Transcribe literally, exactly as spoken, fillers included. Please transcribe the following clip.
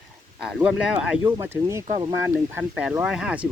อ่ารวมแล้วอายุมาถึงนี้ก็ประมาณ พันแปดร้อยห้าสิบ